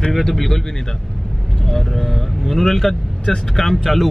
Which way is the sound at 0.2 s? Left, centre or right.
Centre.